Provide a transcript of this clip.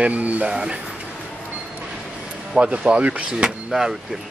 Mennään. Laitetaan yksi siihen näytille.